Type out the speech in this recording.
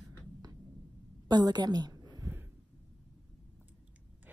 But look at me.